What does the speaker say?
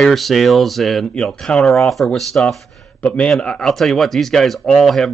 Sales and, counter offer with stuff. But man, I'll tell you what, these guys all have